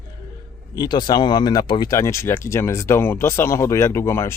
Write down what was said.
I to samo mamy na powitanie, czyli jak idziemy z domu do samochodu, jak długo mają się